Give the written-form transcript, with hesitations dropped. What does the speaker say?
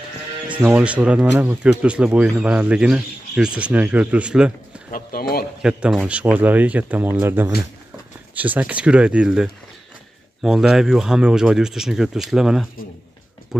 Sinab olishaveradi mana bu ko'rib turibsizlar bo'yini balandligini, yurish turishini ham ko'rib turibsizlar. Katta mol. Katta mol, ishqibozlarga katta mollardan mana. Tishi 8 kurak deyildi. Molda ayb yo'q, hamma yo'q joyda yurish turishini ko'rib turibsizlar mana.